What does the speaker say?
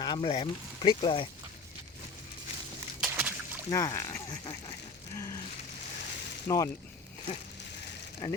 น้ำแหลมพลิกเลย น่า นอน อันนี้